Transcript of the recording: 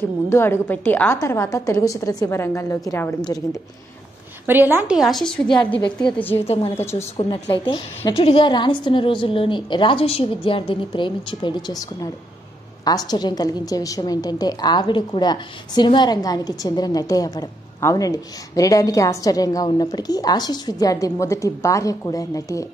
ముందు అడుగుపెట్టి ఆ తర్వాత తెలుగు చిత్రసీమ రంగంలోకి రావడం జరిగింది. మరి ఎలాంటి ఆశీష్ విద్యార్థి వ్యక్తిగత జీవితం కనుక చూసుకున్నట్లయితే నటుడిగా రాణిస్తున్న రోజుల్లోని రాజేషి విద్యార్థిని ప్రేమించి పెళ్లి చేసుకున్నాడు. ఆశ్చర్యం కలిగించే విషయం ఏంటంటే ఆవిడ కూడా సినిమా రంగానికి చెందిన నటే అవ్వడం. అవునండి, వినడానికి ఆశ్చర్యంగా ఉన్నప్పటికీ ఆశీష్ విద్యార్థి మొదటి భార్య కూడా నటే.